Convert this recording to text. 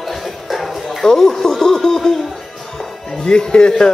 Oh, yeah.